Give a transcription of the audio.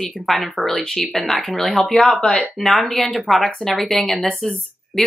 You can find them for really cheap and that can really help you out. But now I'm getting into products and everything, and these